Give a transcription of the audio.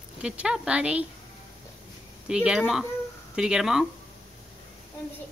Good job, buddy. Did he get them all? Did he get them all?